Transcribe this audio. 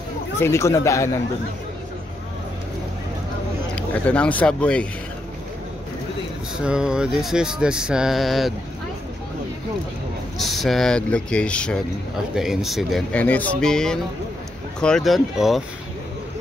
Kasi hindi ko nadaanan dun. Ito na ang subway. So this is the sad, sad location of the incident, and it's been cordoned off.